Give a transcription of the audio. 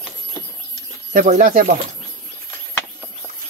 แซ่บบ่อีหล่า แซ่บบ่